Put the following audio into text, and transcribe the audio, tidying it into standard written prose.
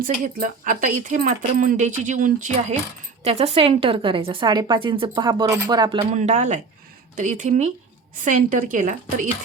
घेतलं. आता इथे मात्र मुंड्याची जी उंची आहे त्याचा सेंटर करायचा. 5.5 इंच पहा, बरोबर आपला मुंडा आलाय. तर इथे मी सेंटर केला. तर इथे.